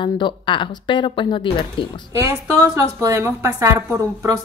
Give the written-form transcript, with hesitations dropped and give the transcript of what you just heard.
Ajos, pero pues nos divertimos. Estos los podemos pasar por un proceso.